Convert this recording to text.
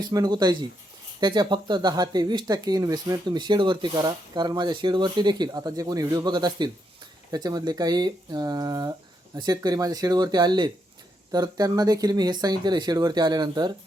Investment गुतायची त्याच्या फक्त 10 ते 20% इन्व्हेस्टमेंट तुम्ही शेडवरती करा. कारण माझ्या शेडवरती देखील आता जे कोणी व्हिडिओ बघत असतील त्याच्यामधले काही शेतकरी माझ्या शेडवरती आले आहेत, तर त्यांना देखील मी हेच सांगितलेलं आहे शेडवरती आल्यानंतर.